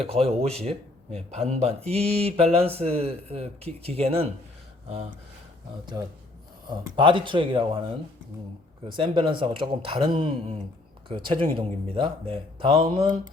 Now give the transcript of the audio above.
거의 50, 네, 반반. 이 밸런스 기계는 보디트랙이라고 하는 그 샘 밸런스하고 조금 다른 그 체중 이동기입니다. 네, 다음은.